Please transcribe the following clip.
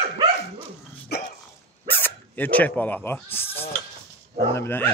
Erkək bala bax. Mən də bir dənə.